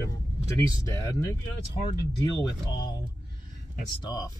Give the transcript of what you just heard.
Denise's dad, and you know, it's hard to deal with all that stuff.